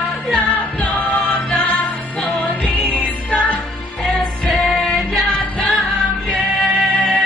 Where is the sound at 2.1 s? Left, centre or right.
Centre.